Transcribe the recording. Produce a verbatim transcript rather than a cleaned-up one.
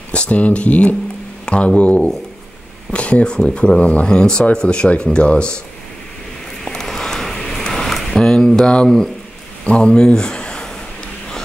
Stand here. I will carefully put it on my hand. Sorry for the shaking, guys. And um, I'll move.